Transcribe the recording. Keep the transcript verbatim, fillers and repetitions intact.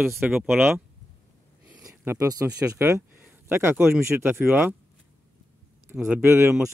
Z tego pola na prostą ścieżkę. Taka kość mi się trafiła. Zabiorę ją.